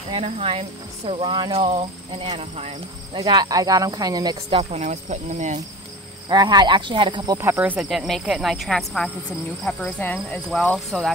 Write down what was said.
Anaheim, Serrano, and Anaheim. I got them kind of mixed up when I was putting them in. Or I had actually had a couple peppers that didn't make it, and I transplanted some new peppers in as well, so